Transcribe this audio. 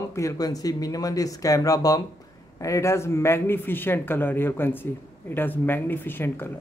Here you can see minimalist camera bump, and it has magnificent color. Here you can see it has magnificent color.